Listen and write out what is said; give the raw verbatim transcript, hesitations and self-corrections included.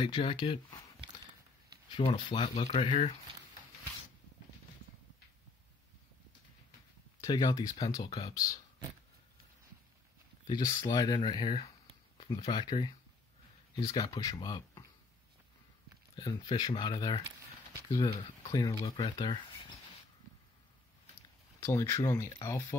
Jacket. If you want a flat look right here, take out these pencil cups. They just slide in right here from the factory. You just gotta push them up and fish them out of there. Gives it a cleaner look right there. It's only true on the Alpha.